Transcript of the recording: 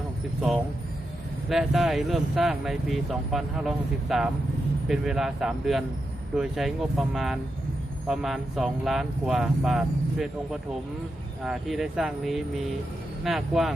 2562 และได้เริ่มสร้างในปี 2563 เป็นเวลา 3 เดือน โดยใช้งบประมาณประมาณ 2 ล้านกว่าบาทสมเด็จองค์ปฐม ที่ได้สร้างนี้มีหน้ากว้าง